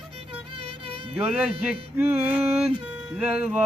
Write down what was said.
Görecek günler var.